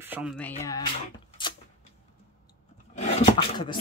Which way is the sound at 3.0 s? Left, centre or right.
Centre.